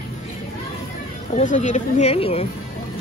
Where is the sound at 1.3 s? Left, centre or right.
Left.